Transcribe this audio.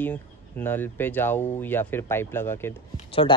नल पे जाऊँ या फिर पाइप लगा के। चलो।